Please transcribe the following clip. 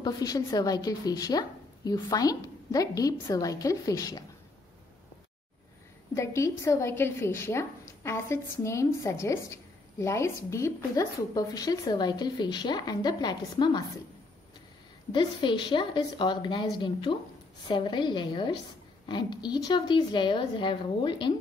Superficial cervical fascia, you find the deep cervical fascia. The deep cervical fascia, as its name suggests, lies deep to the superficial cervical fascia and the platysma muscle. This fascia is organized into several layers, and each of these layers have role in